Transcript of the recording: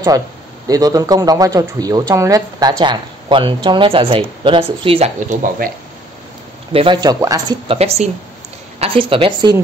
Yếu tố tấn công đóng vai trò chủ yếu trong loét tá tràng, còn trong loét dạ dày đó là sự suy giảm yếu tố bảo vệ. Về vai trò của axit và pepsin. Axit và pepsin.